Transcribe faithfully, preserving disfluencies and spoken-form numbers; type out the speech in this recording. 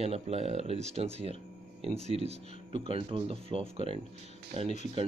Can apply a resistance here in series to control the flow of current. And if we